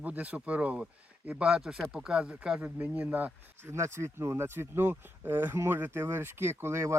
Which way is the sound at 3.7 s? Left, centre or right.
Right.